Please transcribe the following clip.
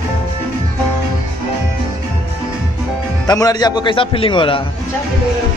तब मुरारी जी आपको कैसा फीलिंग हो रहा है? अच्छा।